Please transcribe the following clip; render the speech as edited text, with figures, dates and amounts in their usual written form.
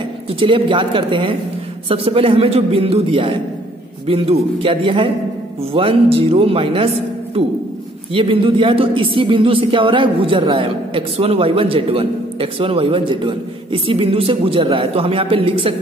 तो चलिए अब ज्ञात करते हैं। सबसे पहले हमें जो बिंदु दिया है, बिंदु क्या दिया है, 1 0 -2, ये बिंदु दिया है। तो इसी बिंदु से क्या हो रहा है, गुजर रहा है, x1 y1 z1, x1 y1 z1, इसी बिंदु से गुजर रहा है। तो हम यहाँ पे लिख सकते